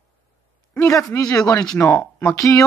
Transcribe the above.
2月25日の、金曜。